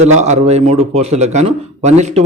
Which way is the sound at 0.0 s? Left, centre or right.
Right.